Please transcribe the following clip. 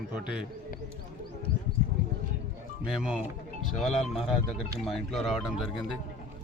తోటి మేము సేవాలాల్ మహారాజ్ దగ్గరికి మా ఇంట్లో రావడం జరిగింది.